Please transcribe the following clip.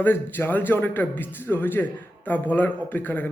তাদের জাল যে অনেকটা বিস্তৃত হয়েছে তা বলার অপেক্ষা রাখে না।